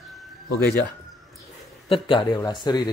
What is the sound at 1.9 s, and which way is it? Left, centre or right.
Speech, left.